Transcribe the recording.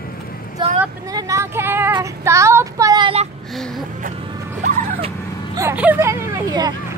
It's all up in the not care. It's all up right here.